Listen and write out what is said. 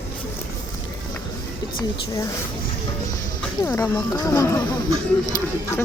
Підсвічує. Ну, Арома кава.